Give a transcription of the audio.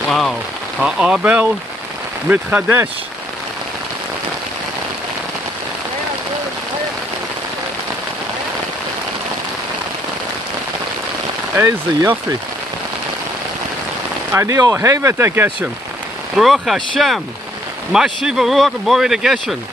וואו, האבל מתחדש. איזה יופי. אני אוהב את הגשם. ברוך השם. משיב הרוח ומוריד הגשם.